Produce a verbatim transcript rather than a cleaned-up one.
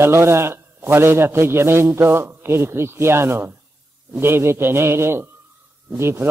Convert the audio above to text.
Allora, qual è l'atteggiamento che il cristiano deve tenere di fronte?